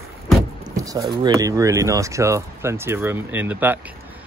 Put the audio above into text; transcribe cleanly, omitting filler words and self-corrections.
So a really, really nice car. Plenty of room in the back.